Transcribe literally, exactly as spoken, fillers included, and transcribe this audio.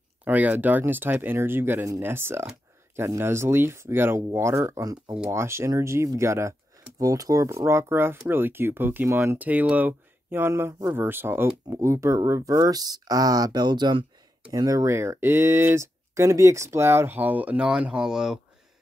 All right, we got a Darkness type energy. We got a Nessa. We got Nuzleaf. We got a Water, um, a Wash energy. We got a Voltorb, Rockruff, really cute Pokemon, Talo, Yanma, Reverse Holo, oh, Wooper, Reverse, ah, Beldum, and the rare is gonna be Exploud, holo, non-holo.